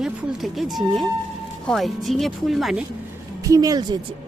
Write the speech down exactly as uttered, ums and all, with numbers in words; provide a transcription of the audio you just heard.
ফুল থেকে ঝিঙে হয়। ঝিঙে ফুল মানে ফিমেল যে।